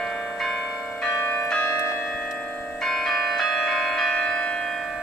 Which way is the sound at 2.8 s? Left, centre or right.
Centre.